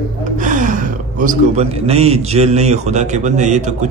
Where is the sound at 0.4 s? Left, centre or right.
Right.